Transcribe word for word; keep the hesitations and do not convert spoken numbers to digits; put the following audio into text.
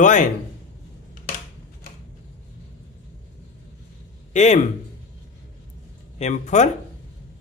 Lion. M. M for.